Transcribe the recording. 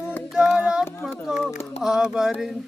ఆత్మతో ఆవరించి.